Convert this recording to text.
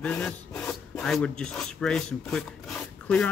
Business, I would just spray some quick clear.